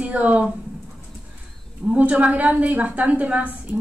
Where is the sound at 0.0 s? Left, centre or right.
Right.